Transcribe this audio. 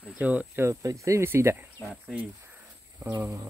ចូលពេកស៊ីវាស៊ីដែរ បាទស៊ី អឺ។